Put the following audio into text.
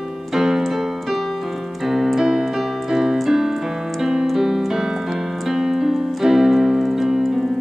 (no speech)